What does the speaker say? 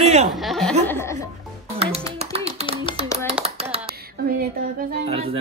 やん。写真ケーキにしました。おめでとうございます。